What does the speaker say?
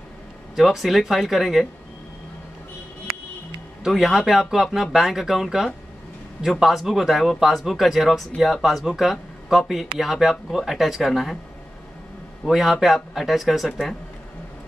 जब आप select file करेंगे तो यहाँ पे आपको अपना बैंक अकाउंट का जो पासबुक होता है वो पासबुक का जेरोक्स या पासबुक का कॉपी यहाँ पे आपको अटैच करना है, वो यहाँ पे आप अटैच कर सकते हैं।